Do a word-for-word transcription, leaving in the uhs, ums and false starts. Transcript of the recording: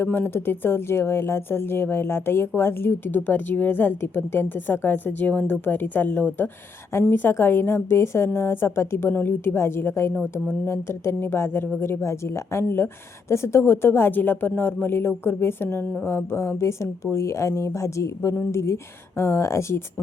म्हणत होते चल जेवायला, चल जेवायला. आता एक वाजली होती, दुपारची वेळ झाली, पण त्यांचं सकाळचं जेवण दुपारी चाललं होतं. आणि मी सकाळी ना बेसन चपाती बनवली होती, भाजीला काही नव्हतं म्हणून. नंतर त्यांनी बाजार वगैरे भाजीला आणलं. तसं तर होतं भाजीला, पण नॉर्मली लवकर बेसन बेसन पोळी आणि भाजी बनवून दिली अशीच.